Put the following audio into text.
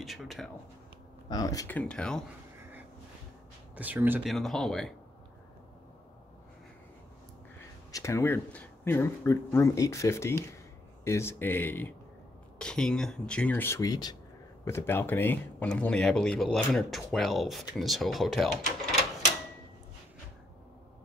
Beach Hotel. If you couldn't tell, this room is at the end of the hallway. It's kind of weird. Anyway, room 850 is a king junior suite with a balcony, one of only, I believe, 11 or 12 in this whole hotel.